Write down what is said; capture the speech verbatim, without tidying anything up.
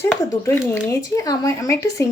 তো দুটোই নিয়ে নিয়েছি। আমার আমি একটা।